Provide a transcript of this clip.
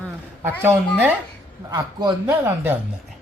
അച്ഛൻ ഒന്ന്, അക്കു ഒന്ന്, നന്ദ ഒന്ന്.